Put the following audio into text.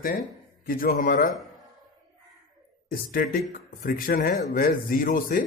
हैं कि जो हमारा स्टैटिक फ्रिक्शन है वह 0 से